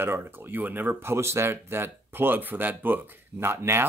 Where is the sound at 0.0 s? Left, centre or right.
Right.